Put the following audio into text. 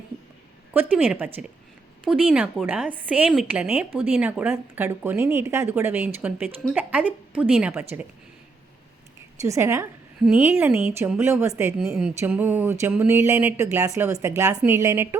కొత్తిమీర పచ్చడి. పుదీనా కూడా సేమ్ ఇట్లనే పుదీనా కూడా కడుక్కొని నీట్గా అది కూడా వేయించుకొని పెట్టుకుంటే అది పుదీనా పచ్చడి. చూసారా, నీళ్ళని చెంబులో వస్తే చెంబు నీళ్ళైనట్టు, గ్లాసులో వస్తే గ్లాస్ నీళ్ళైనట్టు.